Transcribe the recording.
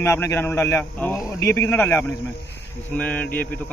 में आपने ग्रैनुल डाल लिया, वो डीएपी कितना डाल लिया आपने इसमें? इसमें डीएपी तो।